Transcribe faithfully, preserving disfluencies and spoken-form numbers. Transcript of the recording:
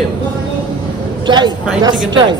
Try, just try.